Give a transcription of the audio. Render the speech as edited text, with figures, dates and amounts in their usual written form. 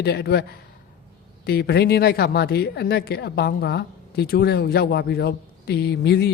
တဲ့အတွက်ဒီ brake နင်းလိုက်ခါမှဒီအနက်ကအပေါင်းကဒီကြိုးထဲကိုရောက်သွားပြီးတော့ဒီမီးသီး။